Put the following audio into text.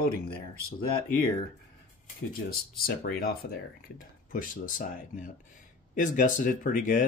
Floating there, so that ear could just separate off of there. It could push to the side. Now it is gusseted pretty good.